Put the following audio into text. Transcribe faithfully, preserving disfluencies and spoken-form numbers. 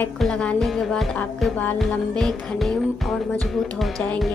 Pack को लगाने के बाद आपके बाल लंबे, घने और मजबूत हो जाएंगे।